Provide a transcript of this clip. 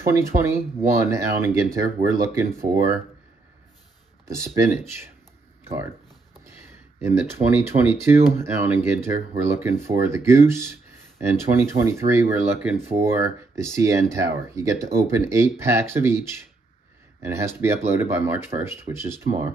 2021 Allen and Ginter, we're looking for the spinach card. In the 2022 Allen and Ginter, we're looking for the goose. And 2023, we're looking for the CN Tower. You get to open 8 packs of each, and it has to be uploaded by March 1st, which is tomorrow.